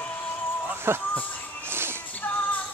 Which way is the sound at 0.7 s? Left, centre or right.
Right.